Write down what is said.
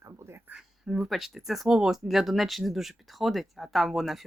Буде як. Вибачте, це слово для Донеччини дуже підходить, а там вона.